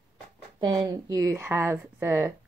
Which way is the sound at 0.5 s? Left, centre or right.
Right.